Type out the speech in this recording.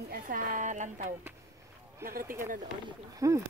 Sa Lantaw. Nakarating ka na doon.